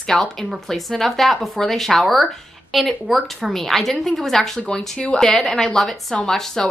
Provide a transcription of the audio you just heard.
Scalp in replacement of that before they shower, and it worked for me. I didn't think it was actually going to. It did, and I love it so much. So